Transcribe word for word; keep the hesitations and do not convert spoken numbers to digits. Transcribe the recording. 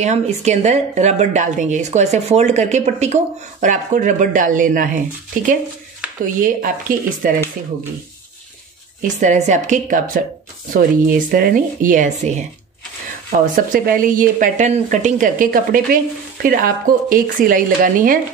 हम इसके अंदर रबड़ डाल देंगे, इसको ऐसे फोल्ड करके पट्टी को, और आपको रबड़ डाल लेना है, ठीक है। तो ये आपकी इस तरह से होगी, इस तरह से आपके कप, सॉरी ये इस तरह नहीं, ये ऐसे है। और सबसे पहले ये पैटर्न कटिंग करके कपड़े पे फिर आपको एक सिलाई लगानी है।